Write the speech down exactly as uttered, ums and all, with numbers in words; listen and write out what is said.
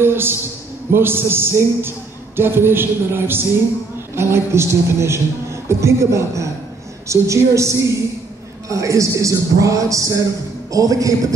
Most succinct definition that I've seen. I like this definition, but think about that. So G R C uh, is, is a broad set of all the capabilities.